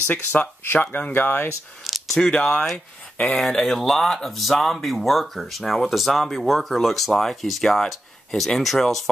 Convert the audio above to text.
6 shotgun guys, 2 die, and a lot of zombie workers. Now what the zombie worker looks like, he's got his entrails